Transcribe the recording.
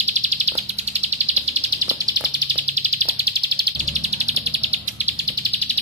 (no speech)